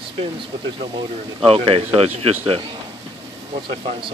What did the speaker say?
Spins, but there's no motor in it. Okay, so it's just a... Once I find